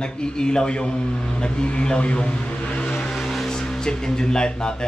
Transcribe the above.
Nag-iilaw yung check engine light natin.